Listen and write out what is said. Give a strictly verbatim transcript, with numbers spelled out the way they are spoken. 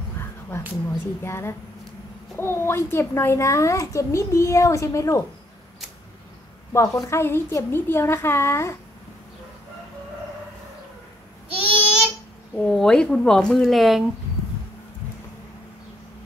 ว่าว่าคุณหมอฉีดยาแล้ว โอ้ยเจ็บหน่อยนะ เจ็บนิดเดียวใช่ไหมลูก บอกคนไข้ที่เจ็บนิดเดียวนะคะ โอ้ยคุณหมอมือแรง